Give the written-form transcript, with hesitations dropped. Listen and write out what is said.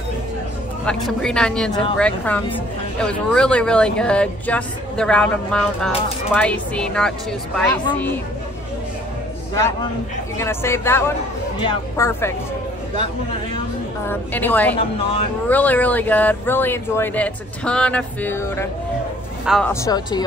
Like some green onions and breadcrumbs. It was really, really good. Just the round amount of spicy, not too spicy. That one. You're gonna save that one? Yeah. Perfect. That one I am. Anyway, I'm not. Really, really good. Really enjoyed it. It's a ton of food. I'll show it to you.